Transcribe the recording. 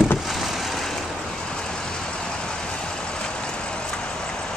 (no speech)